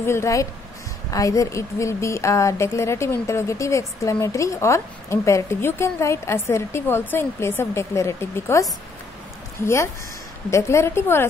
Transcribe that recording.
Will write either it will be a declarative, interrogative, exclamatory or imperative. You can write assertive also in place of declarative, because here declarative or